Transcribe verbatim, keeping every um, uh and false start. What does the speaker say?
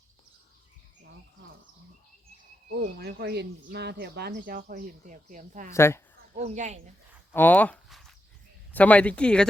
แล้วเข้า โอ่งมันค่อยเห็นมาแถวบ้านที่เจ้าค่อยเห็นแถวเขียมทาง ใช่ โอ่งใหญ่นะ อ๋อ สมัยตะกี้เขา